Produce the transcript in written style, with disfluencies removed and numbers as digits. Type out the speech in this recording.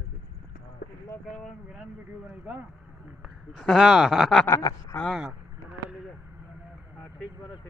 हाँ। हाँ, ठीक बना।